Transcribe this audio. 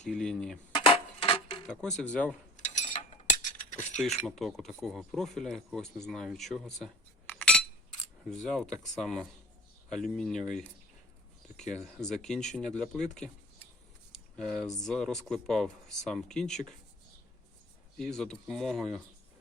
Лінії. Так ось я взяв пустий шматок такого профіля, якогось, не знаю, від чого це. Взяв так само алюмінієвий таке закінчення для плитки. Розклепав сам кінчик і за допомогою